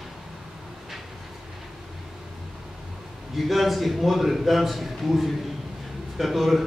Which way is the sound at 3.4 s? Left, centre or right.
Centre.